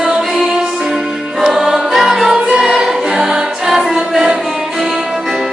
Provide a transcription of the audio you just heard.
Bo narodzenia czas wypełnił dni.